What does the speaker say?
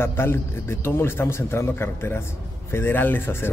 Estatal, de todo modo estamos entrando a carreteras federales a hacer.